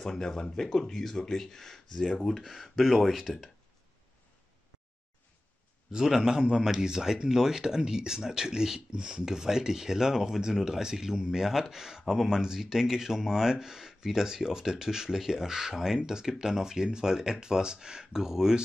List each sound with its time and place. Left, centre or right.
0.0 s speech: centre
2.4 s a man's voice: centre
5.9 s a man's voice: centre